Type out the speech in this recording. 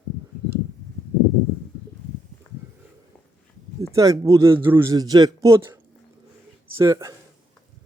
І так буде, друзі, джекпот. Це.